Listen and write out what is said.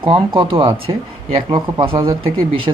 কম কত আছে, 1,05,000 থেকে 20,000।